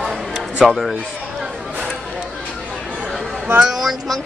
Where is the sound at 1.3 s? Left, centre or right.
Centre.